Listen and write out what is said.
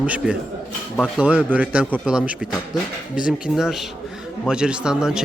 Bir baklava ve börekten kopyalanmış bir tatlı. Bizimkinler Macaristan'dan.